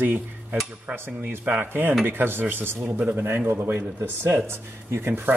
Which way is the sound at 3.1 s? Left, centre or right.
Right.